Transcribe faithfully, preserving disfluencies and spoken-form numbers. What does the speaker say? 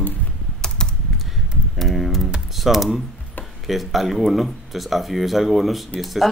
Um, some, que es alguno, entonces a few es algunos y este es.